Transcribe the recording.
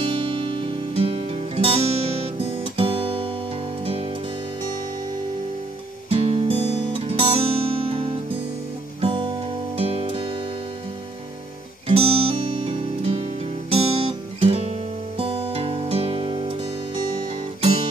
(no speech)